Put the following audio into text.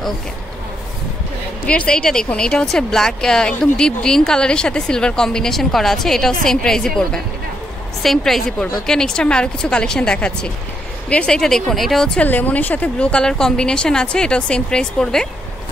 Okay viewers, এইটা দেখুন, এটা হচ্ছে ব্ল্যাক, একদম ডিপ গ্রিন কালারের সাথে সিলভার কম্বিনেশন করা আছে। এটাও সেম প্রাইসই পড়বে, সেম প্রাইসই পড়বে। ওকে, নেক্সট আমি আরো কিছু কালেকশন দেখাচ্ছি। ভিউয়ার্স, এইটা দেখুন, এটা হচ্ছে লেমনের সাথে blue colour combination আছে, এটাও সেম প্রাইস পড়বে।